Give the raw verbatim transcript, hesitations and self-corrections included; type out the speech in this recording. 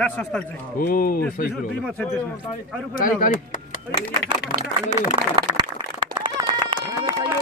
संस्था चाहिँ हो, सही कुरो। दुई मत छ त्यसमा, अरू कुरा। ताली ताली।